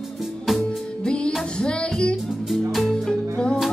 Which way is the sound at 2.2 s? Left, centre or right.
Centre.